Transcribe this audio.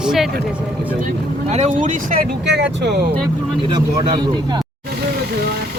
উড়িষ্যায় ঢুকেছে। আরে উড়িষ্যায় ঢুকে গেছো। এটা বর্ডার রোড।